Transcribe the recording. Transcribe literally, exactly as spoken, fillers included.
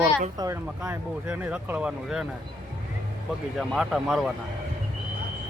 કરતા હોય એમાં કાંઈ બહુ છે નહીં, રખડવાનું છે ને બગીચામાં આટા મારવાના.